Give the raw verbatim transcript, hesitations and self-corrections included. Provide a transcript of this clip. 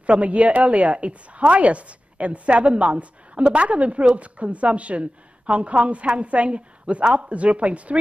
From a year earlier, its highest in seven months. On the back of improved consumption, Hong Kong's Hang Seng was up zero point three.